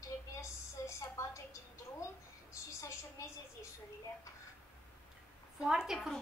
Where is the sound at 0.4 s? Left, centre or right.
Left.